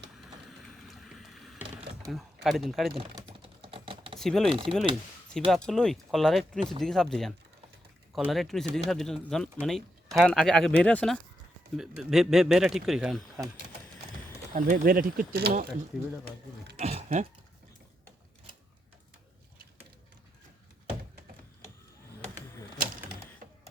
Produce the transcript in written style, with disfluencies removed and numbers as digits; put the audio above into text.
হ্যাঁ, কাটি দিন, কাটি দিন। সিপে লইন, সিপে লইন, সিপে হাত লই কলারে একটু নিচের দিকে চাপ দিয়ে যান, কলারে একটু নিচের দিকে চাপ দিয়ে যান। মানে খান, আগে আগে বেড়ে আছে না, বেড়া ঠিক করি খান, খান খান, বেড়া ঠিক করতে কোনো। হ্যাঁ।